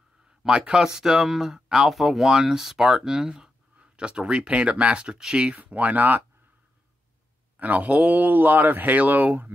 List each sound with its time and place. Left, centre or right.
0.4 s speech: centre
7.5 s speech: right